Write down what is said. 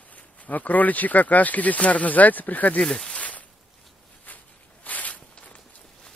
А кроличьи какашки здесь, наверное, зайцы приходили.